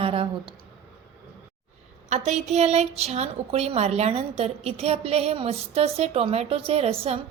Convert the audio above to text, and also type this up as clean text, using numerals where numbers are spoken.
आहोत. आता इथे याला एक छान उकळी मारल्यानंतर इथे आपले हे मस्त असे टोमॅटोचे रसम.